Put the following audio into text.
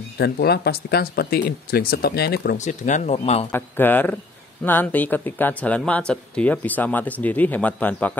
Dan pula pastikan seperti idling stopnya ini berfungsi dengan normal agar nanti ketika jalan macet dia bisa mati sendiri, hemat bahan bakar.